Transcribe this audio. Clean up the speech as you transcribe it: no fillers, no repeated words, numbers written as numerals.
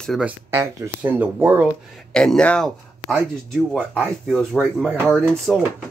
The best actress in the world. And now I just do what I feel is right in my heart and soul.